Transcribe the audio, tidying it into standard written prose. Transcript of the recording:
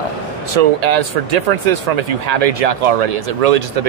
So as for differences from if you have a Jackal already, is it really just the